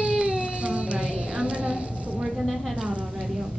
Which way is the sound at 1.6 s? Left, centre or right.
Centre.